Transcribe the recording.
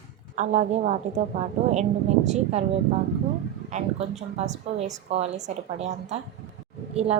అలాగే వాటితో పాటు ఎండుమిర్చి, కరివేపాకు అండ్ కొంచెం పసుపు వేసుకోవాలి సరిపడే అంత. ఇలా.